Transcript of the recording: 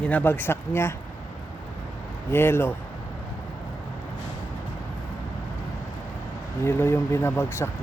Binabagsak niya. Yellow. Yellow yung binabagsak.